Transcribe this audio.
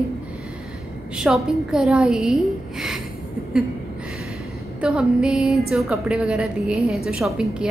Shopping कराई। तो हमने जो कपड़े वगैरह लिए हैं, जो शॉपिंग किया।